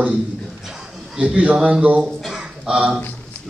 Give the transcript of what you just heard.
Política. Y estoy llamando a